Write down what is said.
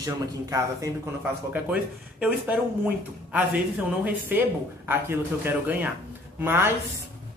Pijama aqui em casa, sempre quando eu faço qualquer coisa, eu espero muito. Às vezes eu não recebo aquilo que eu quero ganhar, mas